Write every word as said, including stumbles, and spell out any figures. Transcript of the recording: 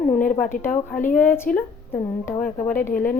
নুনের বাটিটাও খালি হয়েছিল, তো নুনটাও একেবারে ঢেলে।